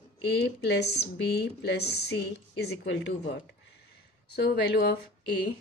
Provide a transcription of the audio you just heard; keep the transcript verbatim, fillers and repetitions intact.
A plus B plus C is equal to what? So value of A.